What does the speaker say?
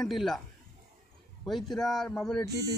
ಇಲ್ಲ. ಹೋಯ್ತೀರಾ ಮಾಮೂಲಿ TT.